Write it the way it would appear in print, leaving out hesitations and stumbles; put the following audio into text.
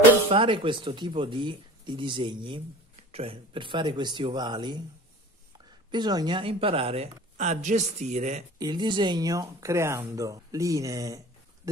Per fare questo tipo di disegni, cioè per fare questi ovali, bisogna imparare a gestire il disegno creando linee.